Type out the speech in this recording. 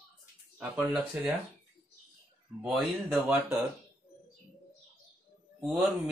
आपण लक्ष द्या. Boil the water, pour.